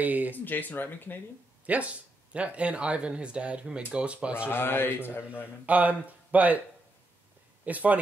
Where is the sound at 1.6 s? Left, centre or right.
Right.